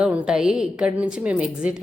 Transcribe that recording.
ఉంటాయి. ఇక్కడ నుంచి మేము ఎగ్జిట్.